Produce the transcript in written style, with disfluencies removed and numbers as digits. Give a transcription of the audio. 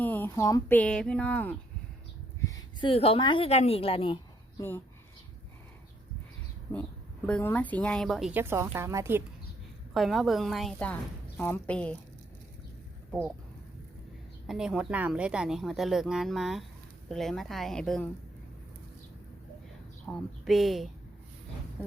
หอมเปรย์พี่น้อง ซื้อเขามาคือกันอีกล่ะนี่ นี่ นี่ เบิ่งว่ามันสิใหญ่บ่อีกจัก2-3 อาทิตย์ ค่อยมาเบิ่งใหม่จ้าหอมเปรย์ ปลูก อันนี้หดน้ำเลยจ้ะนี่มันจะเลิกงานมาก็เลยมาถ่ายให้เบิ่ง หอมเปรย์